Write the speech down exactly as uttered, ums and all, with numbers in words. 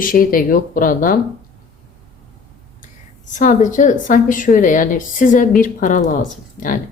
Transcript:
Şey de yok burada. Sadece sanki şöyle, yani size bir para lazım. Yani.